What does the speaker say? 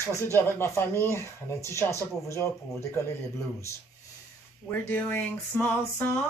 Voici avec ma famille, on a une petite chanson pour vous autres pour vous décoller les blues. We're doing Small Song.